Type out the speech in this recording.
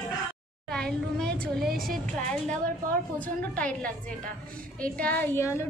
Trial রুমে চলে এসে ট্রায়াল দেওয়ার পর প্রচণ্ড টাইট লাগছে। এটা ইয়েলো।